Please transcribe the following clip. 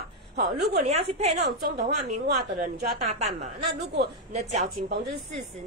好，如果你要去配那种中筒袜、棉袜的人，你就要大半码。那如果你的脚紧绷就是40。